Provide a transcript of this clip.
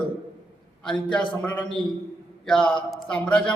आणि त्या सम्राटांनी या साम्राज्या.